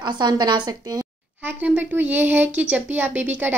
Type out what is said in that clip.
आसान बना सकते हैं। हैक नंबर 2 ये है कि जब भी आप बेबी का